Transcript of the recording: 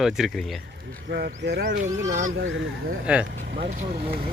வச்சுருக்கிறீங்க? இப்போ தெராடு வந்து 4 தான் இருக்குது. மரத்தோடு 3.